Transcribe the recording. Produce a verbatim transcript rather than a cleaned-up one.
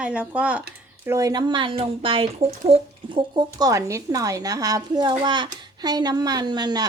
แล้วก็โรยน้ำมันลงไปคลุกคลุกคลุกคลุกก่อนนิดหน่อยนะคะ เพื่อว่าให้น้ำมันมัน